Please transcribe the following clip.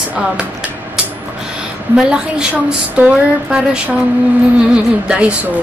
Malaki siyang store, para siyang Daiso.